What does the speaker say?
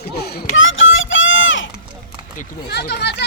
그분 없어서 그래.